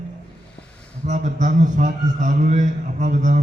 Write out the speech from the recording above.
આપણા બધાનું સ્વાસ્થ્ય સારું રહે, આપણા બધાના.